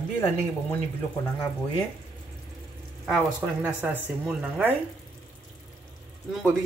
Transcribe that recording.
Mbila ndenge bomoni biloko na ngai boye awa, sikoyo nangi nasala semoule na ngai. Bobi.